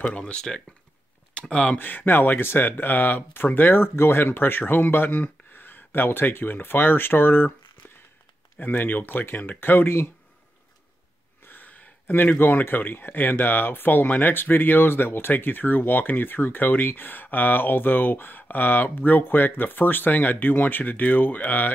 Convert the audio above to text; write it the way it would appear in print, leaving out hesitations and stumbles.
put on the stick. Now, like I said, from there, go ahead and press your home button. That will take you into Firestarter, and then you'll click into Kodi. And then you go into Kodi and follow my next videos that will take you through, walking you through Kodi. Although, real quick, the first thing I do want you to do